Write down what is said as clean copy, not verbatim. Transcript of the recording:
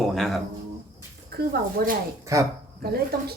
นะครับ คือเว้าบ่ได้ ครับ ก็เลยต้อง